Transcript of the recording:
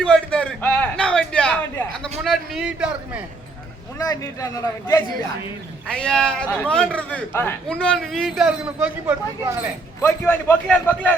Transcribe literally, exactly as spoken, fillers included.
ஓட்டினாரு. ஆ. என்ன வண்டியா? என்ன வண்டியா? அந்த முன்னாடி நீட்டா இருக்குமே. முன்னாடி நீட்டா என்னடா ஜேசிபியா? ஐயா, அது நோண்டுறது. ஆ. முன்னாடி நீட்டா இருக்குன்னு கொக்கி போட்டு தூக்குவாங்களே. கொக்கி வண்டி, பொக்கிலான் பொக்கிலான்.